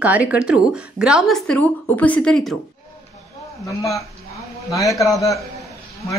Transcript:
ಕಾರ್ಯಕರ್ತರು, ಗ್ರಾಮಸ್ಥರು ಉಪಸ್ಥಿತರಿದ್ದರು. ನಮ್ಮ ನಾಯಕರಾದ.